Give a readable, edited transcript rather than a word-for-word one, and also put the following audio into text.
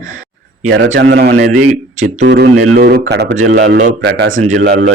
ఎర్రచందనం అనేది చిత్తూరు, నెల్లూరు, కడప జిల్లాల్లో, ప్రకాశం జిల్లాల్లో.